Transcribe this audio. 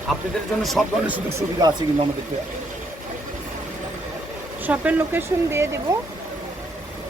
আপনাদের জন্য সব ধরনের সুযোগ সুবিধা আছে কিন্তু আমাদের। শপের লোকেশন দিয়ে দিব।